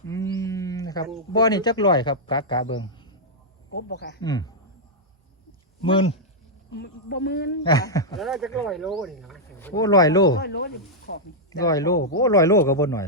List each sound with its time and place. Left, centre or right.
0.1 s a sound: centre
1.3 s a man's voice: centre
3.8 s speech: left
4.2 s a man's voice: centre
5.8 s a man's voice: centre
6.7 s speech: left
7.6 s speech: centre
10.3 s speech: left
11.6 s a man's voice: centre